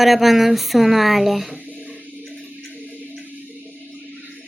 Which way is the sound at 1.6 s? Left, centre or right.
Right.